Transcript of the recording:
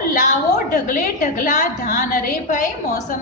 લાવો ઢગલે ઢગલા ધાન રે ભાઈ, મોસમ.